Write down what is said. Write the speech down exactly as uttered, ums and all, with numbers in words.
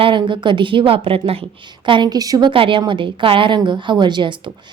रंग कधीही वापरत नाही, कारण की शुभ कार्यामध्ये काळा रंग हा वर्ज्य असतो.